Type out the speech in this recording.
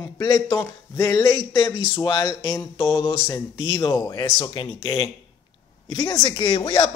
Completo deleite visual en todo sentido. Eso que ni qué. Y fíjense que voy a